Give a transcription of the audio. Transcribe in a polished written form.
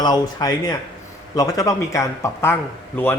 เราใช้เนี่ย เราก็จะต้องมีการปรับตั้งรั้ว